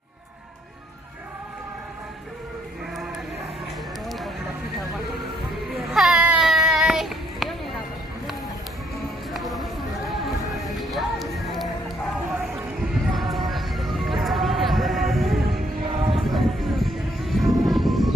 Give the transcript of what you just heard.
Hai.